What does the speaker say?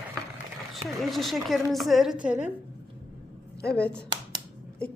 Şöyle iyice şekerimizi eritelim. Evet.